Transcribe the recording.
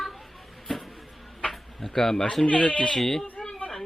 아까 말씀드렸듯이.